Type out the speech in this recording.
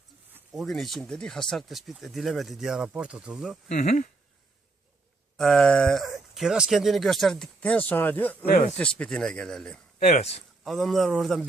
O gün için dedi hasar tespit edilemedi diye rapor tutuldu. Kiraz kendini gösterdikten sonra diyor ürün tespitine gelelim. Evet. Adamlar oradan.